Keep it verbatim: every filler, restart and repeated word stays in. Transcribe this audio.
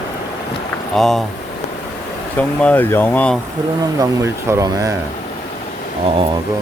아, 정말 영화 흐르는 강물처럼에 어, 그.